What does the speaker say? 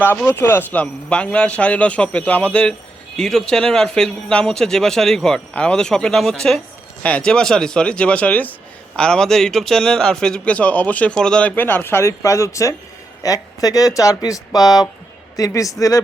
আবারও চলে আসলাম বাংলার শাড়িওয়ালা শপে। তো আমাদের ইউটিউব চ্যানেল আর ফেসবুক নাম হচ্ছে জেবা শাড়ি ঘর, আর আমাদের শপের নাম হচ্ছে, হ্যাঁ, জেবা শাড়ি, সরি, জেবা শাড়িজ। আর আমাদের ইউটিউব চ্যানেল আর ফেসবুক পেজ অবশ্যই ফলো দিয়ে রাখবেন। আর শাড়ির প্রাইস হচ্ছে 1 থেকে 4 পিস বা 3 পিস দিলে।